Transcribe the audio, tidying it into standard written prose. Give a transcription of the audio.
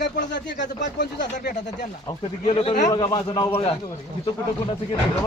काय पळत जाते का? 5-25 हजार भेटतात त्यांना. अहो, कधी गेलो तर बघा, माझं नाव बघा, तिथं कुठं कुणाचं घेतलं.